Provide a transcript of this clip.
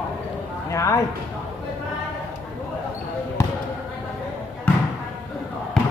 Nhà ai?